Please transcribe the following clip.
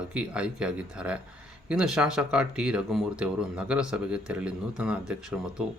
ಆಯ್ಕೆಯಾಗಿದ್ದಾರೆ. ಇನ್ನು ಶಾಸಕ ಟಿ. ರಘುಮೂರ್ತಿ ಅವರು ನಗರಸಭೆಗೆ ತೆರಳಿ ನೂತನ ಅಧ್ಯಕ್ಷರು ಮತ್ತು.